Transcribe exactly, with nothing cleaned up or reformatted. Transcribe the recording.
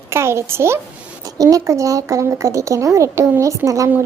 ஆயிடுச்சு. இன்னும் கொஞ்ச நேரம் குழம்பு கொதிக்கணும். ஒரு டூ மினிட்ஸ் நல்லா மூடி.